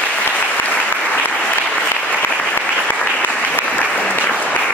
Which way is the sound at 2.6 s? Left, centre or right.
Left.